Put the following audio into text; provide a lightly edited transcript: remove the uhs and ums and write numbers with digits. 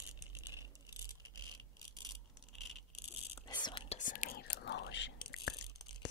This one doesn't need a lotion.